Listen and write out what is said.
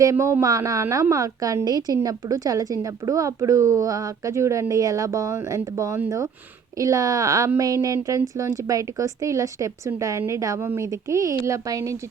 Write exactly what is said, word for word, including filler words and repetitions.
ఇదేమో మా నాన్న, మా అక్క అండి. చిన్నప్పుడు, చాలా చిన్నప్పుడు. అప్పుడు ఆ అక్క చూడండి ఎలా బాగు ఎంత బాగుందో. ఇలా ఆ మెయిన్ ఎంట్రన్స్లోంచి బయటకు వస్తే ఇలా స్టెప్స్ ఉంటాయండి డాబా మీదకి. ఇలా పైనుంచి.